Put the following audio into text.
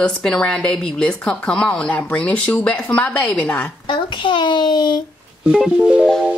Spin around debut. Let's come on now. Bring this shoe back for my baby now. Okay.